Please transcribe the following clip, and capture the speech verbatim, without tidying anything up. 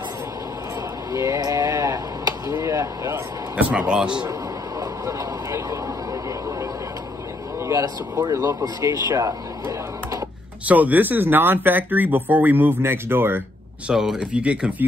Yeah. Yeah. That's my boss. You gotta support your local skate shop. So this is non-factory before we move next door. So if you get confused.